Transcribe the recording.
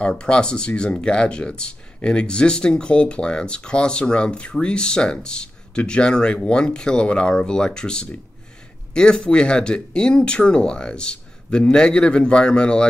our processes and gadgets in existing coal plants costs around 3 cents to generate 1 kilowatt hour of electricity. If we had to internalize the negative environmental